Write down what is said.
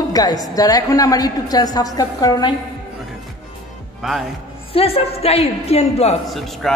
Guys, যারা এখন আমার YouTube channel subscribe করো নাই, Okay. Bye. Say subscribe TN blog. Subscribe.